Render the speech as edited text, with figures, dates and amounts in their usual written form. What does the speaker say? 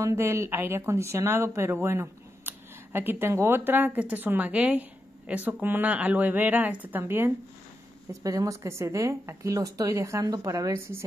Del aire acondicionado, pero bueno. Aquí tengo otra, que este es un maguey. Eso como una aloe vera, este también. Esperemos que se dé. Aquí lo estoy dejando para ver si se